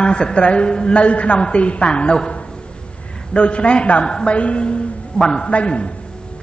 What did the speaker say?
សត្រូវនៅក្នុងទីតាំងនោះ។ ដូច្នេះដើម្បីបណ្ដេញ